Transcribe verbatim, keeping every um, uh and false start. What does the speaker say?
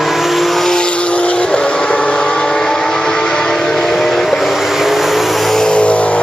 (no speech)